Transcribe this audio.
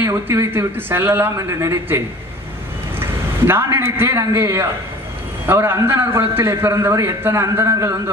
ஒத்தி வைத்து விட்டு செல்லலாம் என்று நினைத்தேன். நான் நினைத்தேன், அங்கே அவர் அந்தணர் குலத்திலே பிறந்தவர், எத்தனை அந்தணர்கள் வந்து